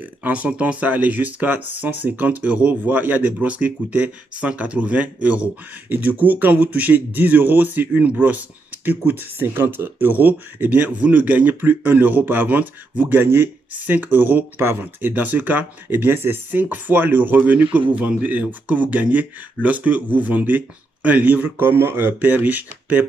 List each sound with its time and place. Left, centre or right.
0.0 s speech: right
16.6 s speech: right